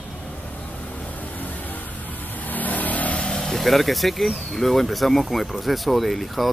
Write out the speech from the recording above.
Esperar que seque y luego empezamos con el proceso de lijado